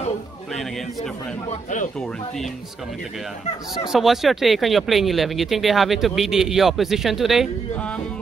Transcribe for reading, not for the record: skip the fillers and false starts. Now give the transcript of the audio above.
Playing against different touring teams coming to Guyana. So what's your take on your playing 11? You think they have it to beat your opposition today?